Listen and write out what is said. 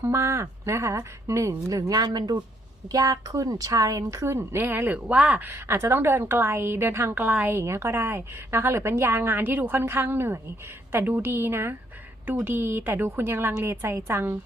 มากๆนะคะหนึ่งหรืองานมันดูยากขึ้น challenge ขึ้นนะคะหรือว่าอาจจะต้องเดินไกลเดินทางไกลอย่างเงี้ยก็ได้นะคะ หรือเป็นยางานที่ดูค่อนข้างเหนื่อย แต่ดูดีนะ ดูดีแต่ดูคุณยังลังเลใจจัง